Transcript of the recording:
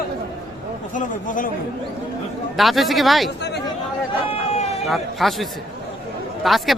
দাঁত হয়েছে কি ভাই? দাঁত ফাঁস হয়েছে। তা আজকে।